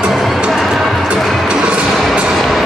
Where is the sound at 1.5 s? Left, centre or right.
Centre.